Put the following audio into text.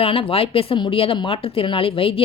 வாய்ப்பேச முடியாத மாற்றுத்திறனாளி வைத்திய.